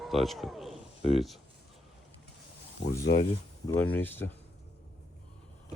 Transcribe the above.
Тачка. Дивіться. Ось ззаді два місця.